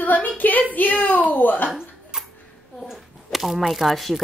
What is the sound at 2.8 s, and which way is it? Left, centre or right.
Speech, centre.